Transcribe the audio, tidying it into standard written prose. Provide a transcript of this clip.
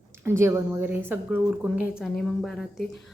जेवण वगैरे हे सगळं उरकून घ्यायचं आणि मग 12 ते.